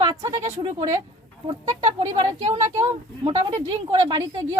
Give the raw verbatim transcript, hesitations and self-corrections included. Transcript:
বাচ্চা থেকে শুরু করে প্রত্যেকটা পরিবারের কেউ না কেউ মোটামুটি ড্রিঙ্ক করে বাড়িতে গিয়ে।